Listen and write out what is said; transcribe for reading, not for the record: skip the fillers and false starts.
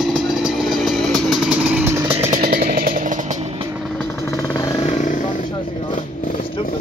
War mir scheißegal. Stimmt.